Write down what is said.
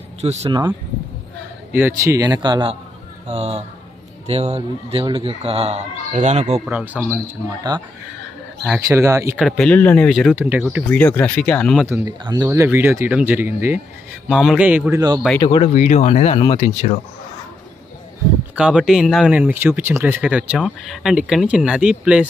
చూస్తున్నాం. ఇది వచ్చి వెనకాల దేవుళ్ళ యొక్క ప్రధాన గోపురాలకు సంబంధించి అనమాట. యాక్చువల్గా ఇక్కడ పెళ్ళిళ్ళు అనేవి జరుగుతుంటాయి కాబట్టి వీడియోగ్రఫీకి అనుమతి ఉంది, అందువల్ల వీడియో తీయడం జరిగింది. మామూలుగా ఏ గుడిలో బయట కూడా వీడియో అనేది అనుమతించరు కాబట్టి ఇందాక నేను మీకు చూపించిన ప్లేస్కి అయితే వచ్చాం. అండ్ ఇక్కడ నుంచి నది ప్లేస్.